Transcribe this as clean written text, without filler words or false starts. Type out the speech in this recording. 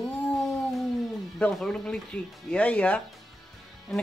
Oeh, ik bel zo de politie. Ja, ja. En